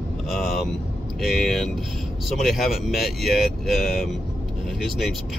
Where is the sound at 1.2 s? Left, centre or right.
Centre.